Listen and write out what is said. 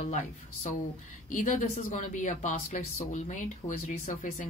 Life. So either this is going to be a past life soulmate who is resurfacing.